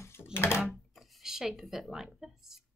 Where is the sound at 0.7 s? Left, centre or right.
Centre.